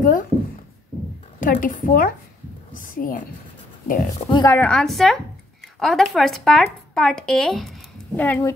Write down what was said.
Go 34 cm. There we go. We got our answer of the first part, part A. Then we